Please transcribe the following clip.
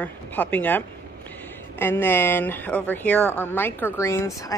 Popping up. And then over here are microgreens. I